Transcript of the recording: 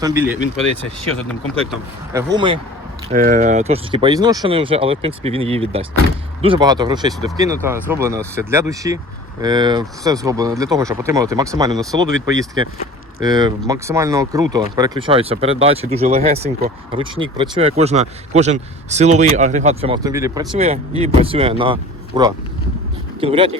Автомобілі він продається ще з одним комплектом гуми, трошечки поізношений вже, але в принципі він її віддасть. Дуже багато грошей сюди вкинуто, зроблено все для душі, все зроблено для того, щоб отримати максимальну насолоду від поїздки. Максимально круто переключаються передачі, дуже легесенько, ручник працює, кожен силовий агрегат в цьому автомобілі працює і працює на ура. Кінгурятник.